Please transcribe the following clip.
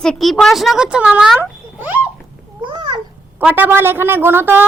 সে কি পড়াশোনা করছো মামাম? কটা বল এখানে গোনো তো।